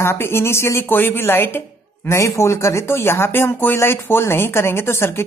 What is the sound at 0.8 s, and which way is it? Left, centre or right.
Speech, left.